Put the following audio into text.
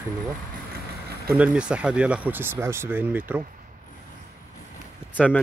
فين هو. قلنا المساحة ديال اخوتي 77 متر. الثمن.